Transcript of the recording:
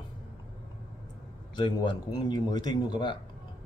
Dây nguồn cũng như mới tinh luôn các bạn.